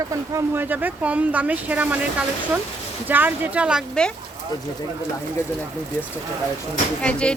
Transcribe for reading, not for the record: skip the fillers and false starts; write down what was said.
Confirm হয়ে যাবে। কম দামে সেরা মানের কালেকশন, যার যেটা লাগবে। এই যে এটা কিন্তু লাহেঙ্গার জন্য একদম বেস্ট একটা কালেকশন। এই যে।